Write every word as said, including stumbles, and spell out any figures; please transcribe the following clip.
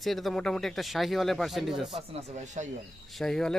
এটা তো মোটামুটি একটা শাহিওয়ালের পার্সেন্টেজ আছে। পার্সেন্ট আছে ভাই, শাহিওয়াল। শাহিওয়ালের।